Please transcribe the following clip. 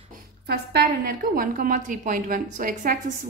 First pair என்ன இருக்குது? 1, 3.1. So x axis.